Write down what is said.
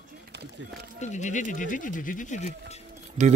दुई।